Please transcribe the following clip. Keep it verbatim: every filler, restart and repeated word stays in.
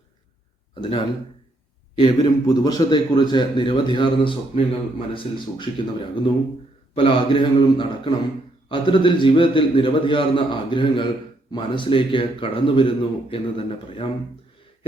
അതിനാൽ ഏവരും പുതുവർഷത്തെക്കുറിച്ച് നിരവധിയാർന്ന സ്വപ്നങ്ങൾ മനസ്സിൽ സൂക്ഷിക്കുന്നവരാകുന്നു. പല ആഗ്രഹങ്ങളും നടക്കണം. അത്തരത്തിൽ ജീവിതത്തിൽ നിരവധിയാർന്ന ആഗ്രഹങ്ങൾ മനസ്സിലേക്ക് കടന്നു വരുന്നു എന്ന് തന്നെ പറയാം.